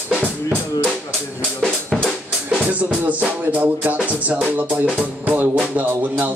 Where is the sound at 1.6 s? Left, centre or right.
Centre.